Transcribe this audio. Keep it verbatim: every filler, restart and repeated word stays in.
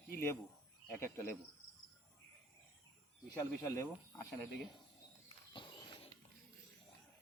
কি লেবু, এক একটা লেবু, বিশাল বিশাল লেবু। আসেন এদিকে।